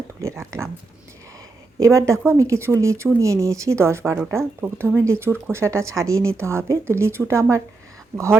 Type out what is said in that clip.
তুলে রাখলাম। এবার দেখো আমি কিছু লিচু নিয়ে নিয়েছি 10-12টা। তো প্রথমে লিচুর খোসাটা ছাড়িয়ে নিতে হবে। তো লিচুটা আমার ঘরে।